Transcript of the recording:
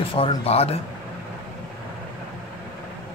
फ़ौरन बाद है।